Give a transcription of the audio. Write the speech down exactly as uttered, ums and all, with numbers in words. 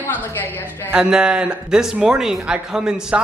I want to look at it yesterday. And then this morning I come inside.